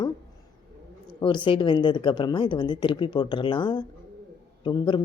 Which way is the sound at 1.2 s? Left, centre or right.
Left.